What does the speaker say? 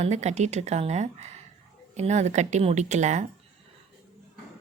வந்து கட்டிகிட்ருக்காங்க, இன்னும் அது கட்டி முடிக்கலை.